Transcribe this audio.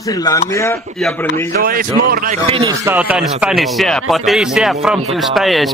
Finlandia y aprendí. So it's more like Finnish now than Spanish, yeah. But he's, yeah, from